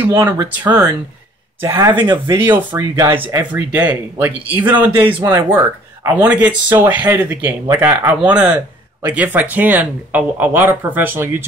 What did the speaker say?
Want to return to having a video for you guys every day. Like, even on days when I work, I want to get so ahead of the game. Like, I want to, like, if I can, a lot of professional YouTubers